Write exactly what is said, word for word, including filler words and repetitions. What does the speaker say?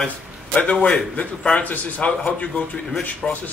By the way, little parenthesis, how, how do you go to image processing?